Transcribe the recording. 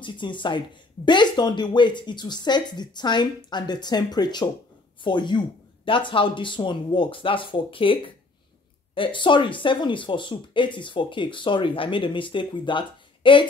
It inside. Based on the weight, it will set the time and the temperature for you. That's how this one works. That's for cake. Sorry, 7 is for soup, 8 is for cake. Sorry, I made a mistake with that. 8.